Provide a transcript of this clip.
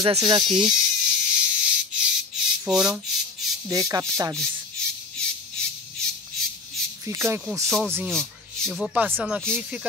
Essas aqui foram decapitadas. Fica aí com um sonzinho, ó. Eu vou passando aqui e fica.